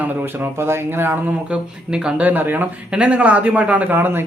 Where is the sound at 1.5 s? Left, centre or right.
Centre.